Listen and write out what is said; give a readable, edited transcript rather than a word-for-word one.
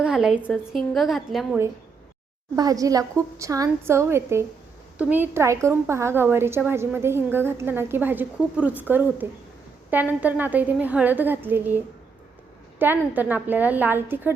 घालायचंच. हिंग घातल्यामुळे भाजीला खूप छान चव येते. तुम्ही ट्राय करून पहा, गवारीच्या भाजीमध्ये हिंग घातलं ना की भाजी खूप रुचकर होते. त्यानंतर ना आता इथे मी हळद घातलेली आहे. त्यानंतर ना आपल्याला लाल तिखट.